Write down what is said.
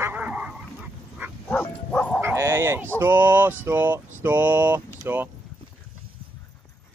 Ehi, ehi, sto, sto, sto, sto.